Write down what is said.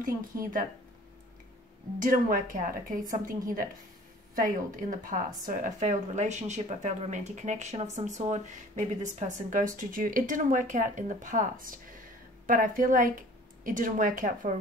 Something here that didn't work out, okay? Something here that failed in the past. So a failed relationship, a failed romantic connection of some sort. Maybe this person ghosted you. It didn't work out in the past, but I feel like it didn't work out for a